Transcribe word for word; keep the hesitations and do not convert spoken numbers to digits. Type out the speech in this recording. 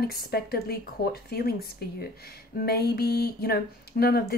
Unexpectedly caught feelings for you. Maybe, you know, none of this.